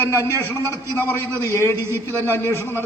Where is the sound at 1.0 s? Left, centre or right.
Left.